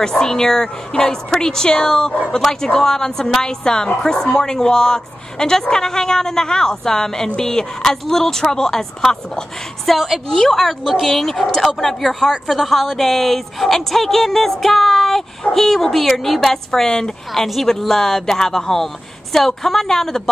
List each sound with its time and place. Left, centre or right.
0.0 s a woman's voice: centre
9.8 s a woman's voice: centre
10.3 s a woman's voice: centre
17.3 s a woman's voice: centre